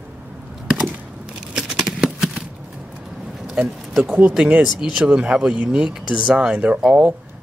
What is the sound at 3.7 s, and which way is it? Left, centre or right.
Speech, centre.